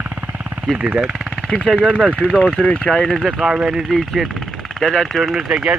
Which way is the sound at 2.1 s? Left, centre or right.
Left.